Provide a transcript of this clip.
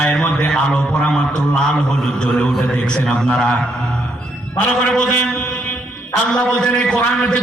এর মধ্যে আলো পড়া মাত্র লাল হলুদ জ্বলে উঠে, দেখছেন আপনারা? ভালো করে বোঝেন। আল্লাহ বলছেন এই কোরআনের।